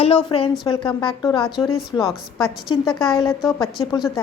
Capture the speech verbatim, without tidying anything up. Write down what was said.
Hello friends, welcome back to Rachuri's vlogs. పచ్చి చింతకాయలతో పచ్చి పులుసు.